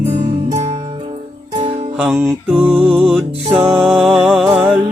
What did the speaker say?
Hangtod sa.